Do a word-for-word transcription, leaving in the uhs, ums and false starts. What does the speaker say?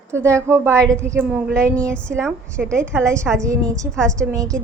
তো দেখো বাইরে থেকে মোগলাই নিয়ে এসেছিলাম, সেটাই থালায় সাজিয়ে নিয়েছি। ফার্স্টে মেয়েকে।